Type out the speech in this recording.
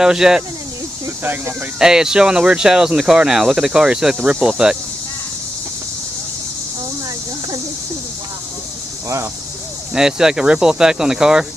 Shadows yet? Hey, it's showing the weird shadows in the car now. Look at the car, you see like the ripple effect. Oh my god, this is wild. Wow. Yeah, you see like a ripple effect on the car?